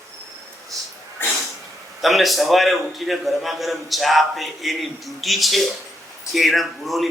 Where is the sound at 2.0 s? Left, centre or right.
Centre.